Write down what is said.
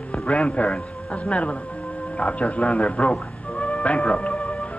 The grandparents. What's the matter with them? I've just learned they're broke. Bankrupt.